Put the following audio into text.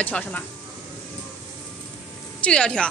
调什么？这个要调。